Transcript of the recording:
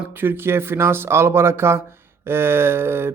Türkiye Finans, Albaraka,